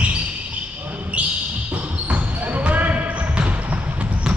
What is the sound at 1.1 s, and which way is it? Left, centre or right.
Basketball bounce, right.